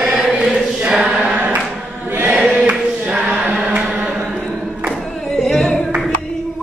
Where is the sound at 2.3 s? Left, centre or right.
Right.